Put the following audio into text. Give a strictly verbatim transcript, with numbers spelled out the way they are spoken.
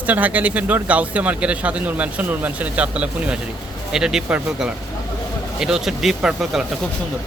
Dhaka elephant road, Gausia মার্কেটের সাথে নূর mansion, নূর ম্যানশনের চারতলা পূর্ণিমা শাড়ি। এটা deep purple colour, এটা হচ্ছে ডিপ পার্পল কালারটা খুব সুন্দর।